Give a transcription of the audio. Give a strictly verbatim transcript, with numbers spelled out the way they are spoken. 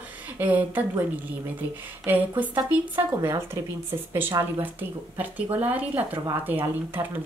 eh, da due millimetri. Eh, questa pinza, come altre pinze speciali partic- particolari, la trovate all'interno.